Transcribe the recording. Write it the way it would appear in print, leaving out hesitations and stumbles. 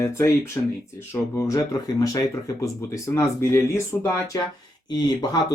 цієї пшениці, щоб вже трохи мишей трохи позбутися. У нас біля лісу дача і багато.